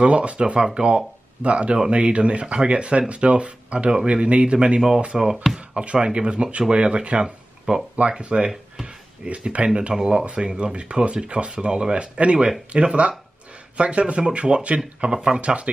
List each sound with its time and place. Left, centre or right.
0.0 s speech: right
4.7 s speech: centre